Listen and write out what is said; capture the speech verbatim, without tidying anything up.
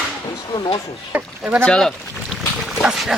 চলো।